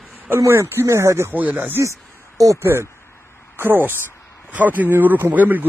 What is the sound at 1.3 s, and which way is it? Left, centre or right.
Speech, right.